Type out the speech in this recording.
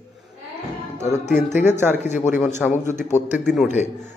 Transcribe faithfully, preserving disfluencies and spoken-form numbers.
ধরো তিন থেকে চার কেজি পরিমাণ শামুক যদি প্রত্যেক দিন ওঠে।